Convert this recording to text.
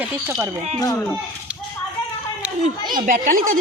খেতে ইচ্ছা করবে। ব্যাটকানি তো।